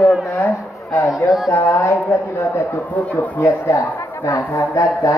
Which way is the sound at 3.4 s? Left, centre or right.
Left.